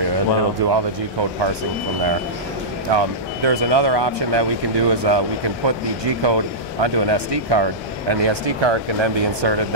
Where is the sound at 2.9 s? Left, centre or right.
Right.